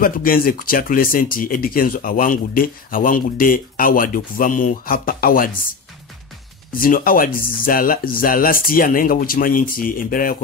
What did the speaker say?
Tugenze ku kyatulese nti Eddy Kenzo awangudde award okuva mu Hapa Awards. Zino awards za last year, naye nga bwekimanyi nti embeera ya.